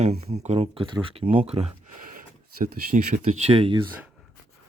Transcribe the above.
Ну, коробка трошки мокра. Це точніше тече із.